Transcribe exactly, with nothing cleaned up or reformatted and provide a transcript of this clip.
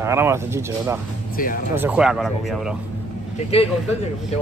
Agarramos la salchicha, ¿verdad? Sí, agarramos. No se juega con la comida, bro. Que quede constancia que fuiste vos.